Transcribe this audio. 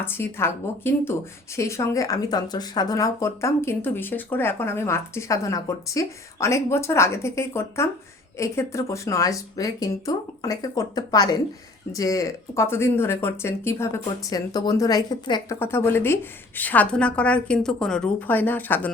আছি, থাকবো, কিন্তু সেই সঙ্গে আমি তন্ত্র সাধনাও করতাম, কিন্তু বিশেষ করে এখন আমি মাতৃ সাধনা করছি। অনেক বছর আগে থেকেই করতাম। এই ক্ষেত্রে প্রশ্ন আসবে, কিন্তু অনেকে করতে পারেন যে কতদিন ধরে করছেন, কিভাবে করছেন। তো বন্ধুরা, এই ক্ষেত্রে একটা কথা বলে দিই, সাধনা করার কিন্তু কোনো রূপ হয় না। সাধনা।